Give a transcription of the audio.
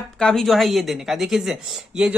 का भी जो है ये देने का। देखिए ये जो।